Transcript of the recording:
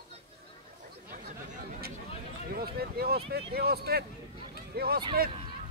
Eros mit, Eros mit, Eros mit, Eros mit.